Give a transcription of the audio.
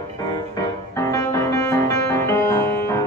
(no speech)